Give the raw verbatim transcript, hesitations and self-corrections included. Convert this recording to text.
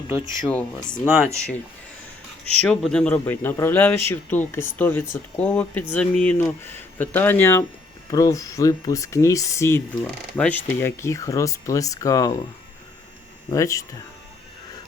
До чого. Значить, що будемо робити? Направляючі втулки сто відсотків під заміну. Питання про випускні сідла. Бачите, як їх розплескало. Бачите?